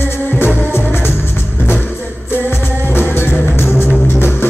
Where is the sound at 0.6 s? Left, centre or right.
Left.